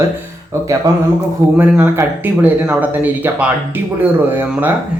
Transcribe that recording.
Okay, അപ്പം നമുക്ക് ഹ്യൂമനുകളൊക്കെ അടിപൊളിയായിട്ട് അവിടെ തന്നെ ഇരിക്കുക. അപ്പോൾ അടിപൊളി ഒരു നമ്മുടെ